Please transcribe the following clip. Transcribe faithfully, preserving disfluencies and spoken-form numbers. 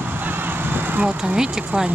Вот он, видите, кланяется.